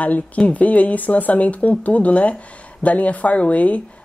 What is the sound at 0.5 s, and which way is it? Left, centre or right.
Speech, left.